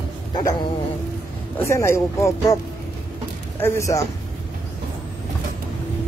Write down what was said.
Tadam. C'est un aéroport propre. Vous avez vu ça?